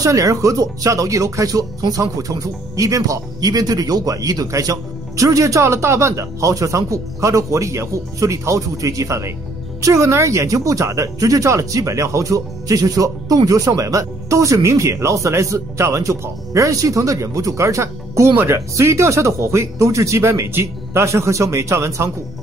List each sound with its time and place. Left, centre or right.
0.0 s speech: right
18.3 s speech: right
18.8 s speech: right